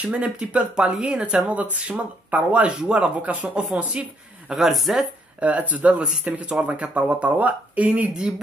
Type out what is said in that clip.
Un petit peu de palier نتنوض تشمض 3 joueurs à vocation offensive غير زات تبدا ال système كتغير 4 3 3 ايني.